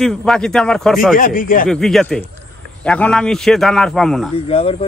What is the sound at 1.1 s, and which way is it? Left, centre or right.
Speech, left.